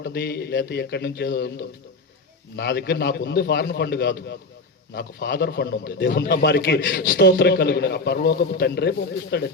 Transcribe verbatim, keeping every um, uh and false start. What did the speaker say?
ఉంటుంది, లేకపోతే ఎక్కడి నుంచి ఏదో ఉందో. నా దగ్గర నాకు ఉంది ఫారెన్ ఫండ్ కాదు, నాకు ఫాదర్ ఫండ్ ఉంది. దేవుని నామానికి స్తోత్రం కలుగును. ఆ పరలోకపు తండ్రే పంపిస్తాడు.